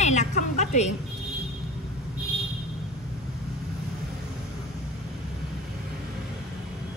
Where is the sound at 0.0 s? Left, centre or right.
Left.